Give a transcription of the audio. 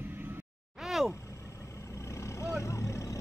Go!